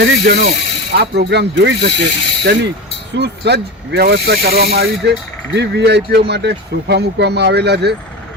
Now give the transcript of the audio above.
શહેરીજનો આ પ્રોગ્રામ જોઈ શકે તેની સુસજ્જ વ્યવસ્થા કરવામાં આવી છે. વીવીઆઈપીઓ માટે સોફા મૂકવામાં આવેલા છે.